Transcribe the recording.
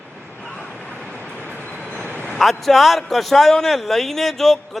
આ ચાર કષાયોને લઈને જો.